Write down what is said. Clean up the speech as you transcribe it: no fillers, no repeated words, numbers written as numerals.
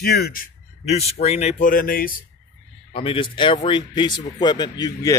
Huge new screen they put in these. I mean, just every piece of equipment you can get.